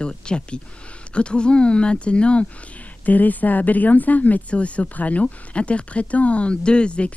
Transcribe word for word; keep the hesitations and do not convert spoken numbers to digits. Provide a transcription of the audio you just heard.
Ciappi. Retrouvons maintenant Teresa Berganza, mezzo-soprano, interprétant deux